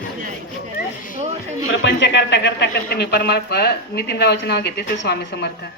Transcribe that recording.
प्रपंच करता करता करते मी परमार्थ. नितीन रावाचे नाव घेते. श्री स्वामी समर्थ.